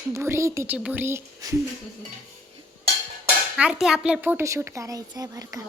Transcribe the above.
भुरी तिची भुरी. आरती, आपल्याला फोटोशूट करायचं आहे बरं का.